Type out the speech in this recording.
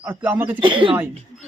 আর আমার কাছে কিছু নাই।